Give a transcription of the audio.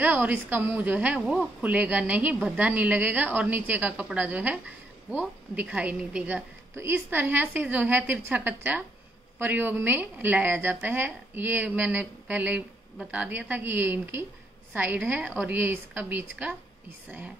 और इसका मुंह जो है वो खुलेगा नहीं, भद्दा नहीं लगेगा और नीचे का कपड़ा जो है वो दिखाई नहीं देगा। तो इस तरह से जो है तिरछा कच्चा प्रयोग में लाया जाता है। ये मैंने पहले ही बता दिया था कि ये इनकी साइड है और ये इसका बीच का हिस्सा है।